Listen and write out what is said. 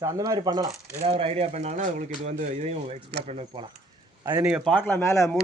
அந்த மாதிரி பண்ணலாம். ஏதாவது ஒரு ஐடியா பண்ணாங்கன்னா உங்களுக்கு இது வந்து இதையும் எக்ஸ்ப்ளோர் பண்ண போகலாம். அதை நீங்கள் பார்க்கலாம். மேலே மூணு.